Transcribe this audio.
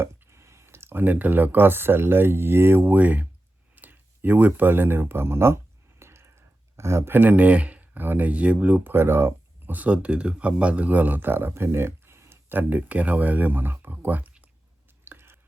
အဝဲန့ၣ်တလၢၤကီၢ်စဲၣ်လၢယ့ဝ့ၢ် ယ့ဝ့ၢ်ပၢလၢန့ၣ်တပၤမ့ၢ်နီၤ. ဖဲန့ၣ်န့ၣ် အဝဲန့ၣ် ယ့ဘျုးဖှဲးဒီး မီၤစိသုးသ့ၣ်တဖၣ်ဘၣ်သဂၢၢ်လိာ်သးဒီးဖဲန့ၣ် တၢ်ဒုးကဲထီၣ်ဝဲအဂ့ၢ်မ့ၢ်နီၤ ပကွၢ်